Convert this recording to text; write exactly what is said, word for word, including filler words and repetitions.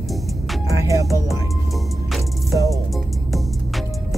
I have a life. So.